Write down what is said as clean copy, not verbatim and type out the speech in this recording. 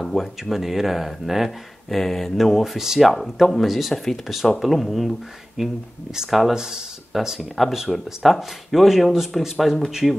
De maneira, né, não oficial. Então, mas isso é feito, pessoal, pelo mundo em escalas assim absurdas, tá? E hoje é um dos principais motivos.